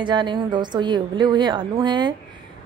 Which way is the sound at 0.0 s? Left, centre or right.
Centre.